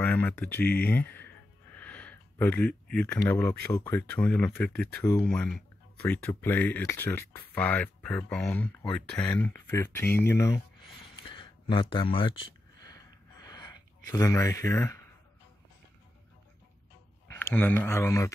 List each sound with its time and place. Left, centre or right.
0.0 s music: centre
3.7 s speech: centre
13.4 s a sound: centre
17.3 s speech: centre